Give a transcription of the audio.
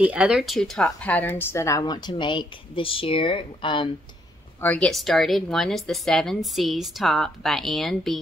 The other two top patterns that I want to make this year, or get started, one is the 7 Seas top by Ann B.